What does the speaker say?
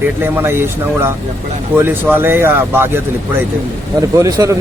డేట్లు ఏమైనా చేసినా కూడా పోలీస్ వాళ్ళే ఇక బాధ్యతలు ఇప్పుడైతే. మరి పోలీసు వాళ్ళు.